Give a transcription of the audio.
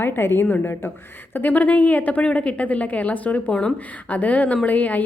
അരിയുന്നുണ്ട് കേട്ടോ. സത്യം പറഞ്ഞാൽ ഈ ഏത്തപ്പഴം ഇവിടെ കിട്ടത്തില്ല, കേരള സ്റ്റോറിൽ പോകണം. അത് നമ്മൾ ഈ